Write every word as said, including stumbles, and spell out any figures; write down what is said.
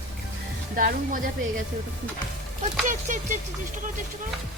দারুণ মজা পেয়ে গেছে ওটা। হচ্ছে হচ্ছে হচ্ছে হচ্ছে, চেষ্টা করো, চেষ্টা করো।